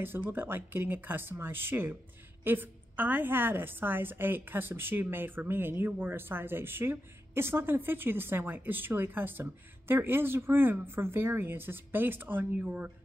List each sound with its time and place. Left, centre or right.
0.0 s a woman's voice: right